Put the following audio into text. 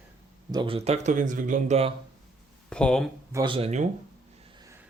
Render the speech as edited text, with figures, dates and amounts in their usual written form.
Dobrze, tak to więc wygląda po ważeniu.